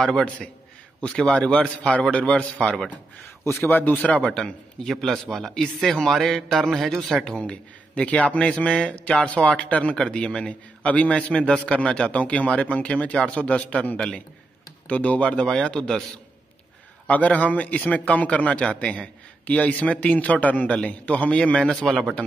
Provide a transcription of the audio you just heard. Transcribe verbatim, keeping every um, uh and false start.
Forward से, उसके बाद reverse forward reverse forward, उसके बाद दूसरा बटन ये प्लस वाला, इससे हमारे टर्न है जो सेट होंगे। देखिए आपने इसमें चार सौ आठ टर्न कर दिए मैंने, अभी मैं इसमें दस करना चाहता हूं कि हमारे पंखे में चार सौ दस टर्न डलें, तो दो बार दबाया तो दस। अगर हम इसमें कम करना चाहते हैं कि इसमें तीन सौ टर्न डलें तो हम ये माइनस वाला बटन।